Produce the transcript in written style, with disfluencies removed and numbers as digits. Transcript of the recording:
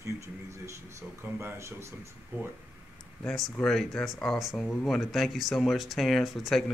Future musicians. So come by and show some support. That's great. That's awesome. We want to thank you so much, Tarrance, for taking